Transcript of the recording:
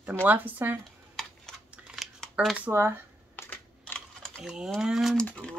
The Maleficent, Ursula, and